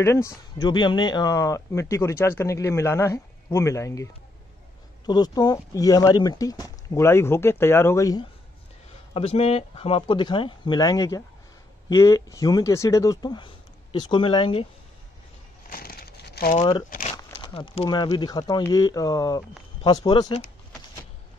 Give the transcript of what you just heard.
Ingredients जो भी हमने मिट्टी को रिचार्ज करने के लिए मिलाना है वो मिलाएंगे। तो दोस्तों ये हमारी मिट्टी गुड़ाई होके तैयार हो गई है। अब इसमें हम आपको दिखाएं मिलाएंगे क्या। ये ह्यूमिक एसिड है दोस्तों, इसको मिलाएंगे। और आपको मैं अभी दिखाता हूँ, ये फास्फोरस है।